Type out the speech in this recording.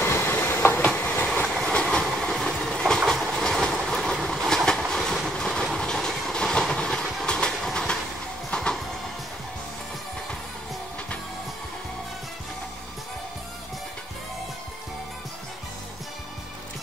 (no speech)